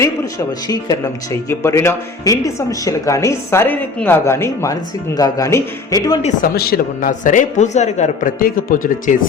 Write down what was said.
స్త్రీ పురుష వశీకరణం చేయబడిన ఇంటి సమస్యలు కానీ, శారీరకంగా కానీ, మానసికంగా కానీ ఎటువంటి సమస్యలు ఉన్నా సరే పూజారి గారు ప్రత్యేక పూజలు చేసి.